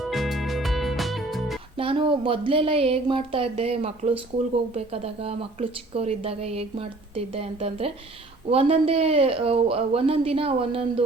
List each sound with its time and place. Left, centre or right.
0.0 s music: centre
1.7 s speech: right